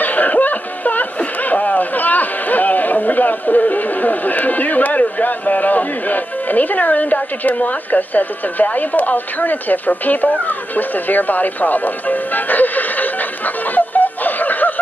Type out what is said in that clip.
We got through. You better have gotten that on. And even our own Dr. Jim Wasko says it's a valuable alternative for people with severe body problems.